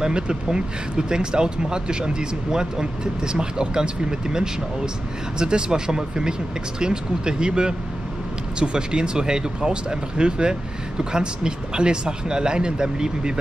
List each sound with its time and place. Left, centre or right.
0.0 s speech: right